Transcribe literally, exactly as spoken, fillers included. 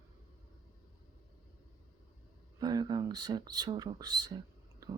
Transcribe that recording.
빨강색, 초록색,